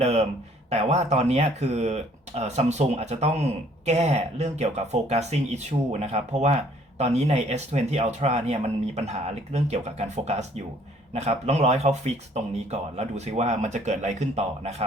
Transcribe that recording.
ดิม แต่ว่าตอนนี้คือซัมซุงอาจจะต้องแก้เรื่องเกี่ยวกับ focusing issue นะครับ เพราะว่าตอนนี้ใน S20 Ultra เนี่ยมันมีปัญหาเรื่องเกี่ยวกับการโฟกัสอยู่นะครับต้องรอให้เขา fix ตรงนี้ก่อน แล้วดูซิว่ามันจะเกิดอะไรขึ้นต่อนะครับ